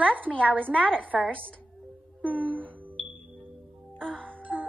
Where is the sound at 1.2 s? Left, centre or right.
Left.